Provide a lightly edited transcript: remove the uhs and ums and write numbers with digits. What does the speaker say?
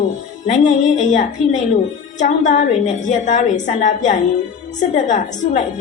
နိုင်ငံရေးအရဖိနှိပ်လို့ကျောင်းသားတွေနဲ့အရပ်သားတွေဆန္ဒပြရင်စစ်တပ်ကအစုလိုက်။